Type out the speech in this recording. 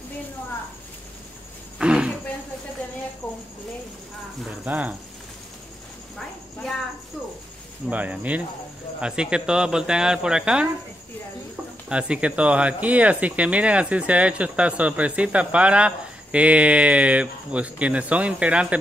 Vino a... Que pensé que tenía con play. ¿Verdad? Vaya, ya tú. Vaya, miren. Así que todos voltean a ver por acá. Así que todos aquí. Así que miren, así se ha hecho esta sorpresita para pues quienes son integrantes.